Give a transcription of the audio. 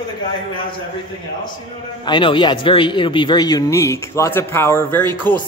For the guy who has everything else, you know what I mean? I know, yeah, it'll be very unique. Lots of power, very cool.